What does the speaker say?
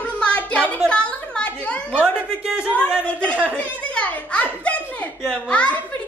Modification ഞാൻ എതിരാണ്.